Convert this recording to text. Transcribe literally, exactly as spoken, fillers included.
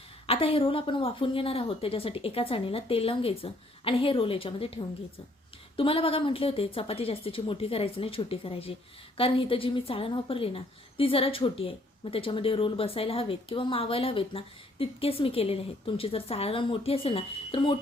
आता हे रोल आपण वाफून घेणार आहोत, त्याच्यासाठी एका चाळणीला तेल लावून घ्यायचं आणि हे रोल याच्यामध्ये ठेवून घ्यायचं. तुम्हाला बघा म्हटले होते चपाती जास्तीची मोठी करायची नाही, छोटी करायची, कारण इथं जी मी चाळण वापरली ना ती जरा छोटी आहे. मग त्याच्यामध्ये रोल बसायला हवेत किंवा मावायला हवेत ना तितकेच मी केलेले आहेत. तुमची जर चाळण मोठी असेल ना तर मोठी.